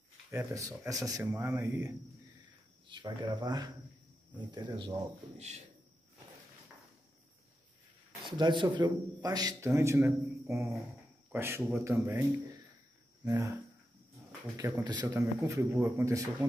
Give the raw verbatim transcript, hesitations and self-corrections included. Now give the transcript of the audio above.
É, pessoal, essa semana aí a gente vai gravar em Teresópolis. A cidade sofreu bastante, né, com, com a chuva também, né? O que aconteceu também com Friburgo, aconteceu com